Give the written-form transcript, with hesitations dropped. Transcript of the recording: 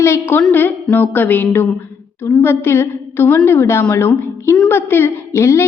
கொண்டு நோக்க வேண்டும். துன்பத்தில் துவண்டு விடாமலும் இன்பத்தில் எல்லை.